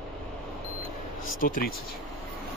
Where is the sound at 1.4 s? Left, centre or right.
Left.